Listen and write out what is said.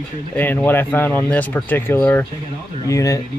And what I found on this particular unit.